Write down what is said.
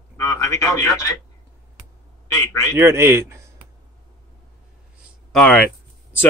No, I think I'm 8. 8, right? You're at 8. All right. So.